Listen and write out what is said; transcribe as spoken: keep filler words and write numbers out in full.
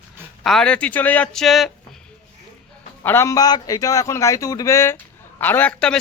আর এটি চলে যাচ্ছে আরামবাগ, এটাও এখন গাড়িতে উঠবে। আরও একটা।